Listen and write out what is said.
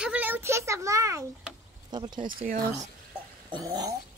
Have a little taste of mine. Have a taste of yours.